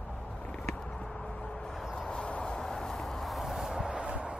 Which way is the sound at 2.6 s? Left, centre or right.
Centre.